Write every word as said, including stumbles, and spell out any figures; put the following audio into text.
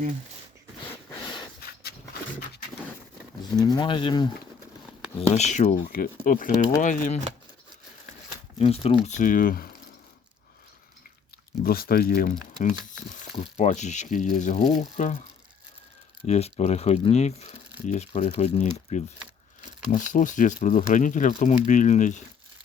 Знімаємо защёлки, відкриваємо інструкцію, достаємо. В пачечке є голка, є переходник, є переходник під насос, є предохранитель автомобільний.